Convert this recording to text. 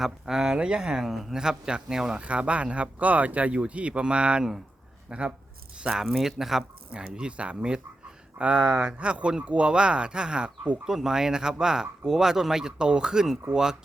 ครับระยะห่างนะครับจากแนวหลังคาบ้านนะครับ ก็จะอยู่ที่ประมาณนะครับ3 เมตรนะครับอยู่ที่ 3 เมตร ถ้าคนกลัวว่าถ้าหากปลูกต้นไม้นะครับ ว่ากลัวว่าต้นไม้จะโตขึ้นกลัว